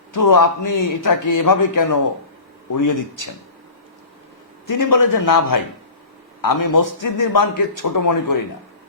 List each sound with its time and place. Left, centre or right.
0.1 s a man's voice: left
4.6 s a man's voice: left